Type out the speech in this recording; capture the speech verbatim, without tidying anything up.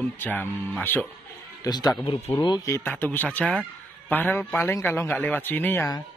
Jam masuk. Terus sudah keburu-buru, kita tunggu saja. Farel paling kalau nggak lewat sini ya.